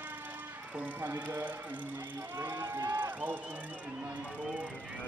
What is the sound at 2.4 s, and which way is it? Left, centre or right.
Run, right.